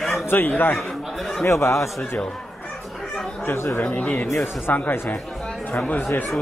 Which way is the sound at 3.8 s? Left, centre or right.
Left.